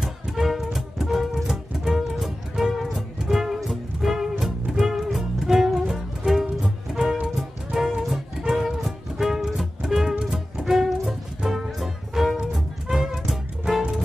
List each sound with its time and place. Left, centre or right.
0.0 s music: centre